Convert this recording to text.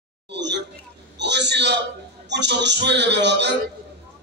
Olacak. Dolayısıyla bu çalışmayla beraber.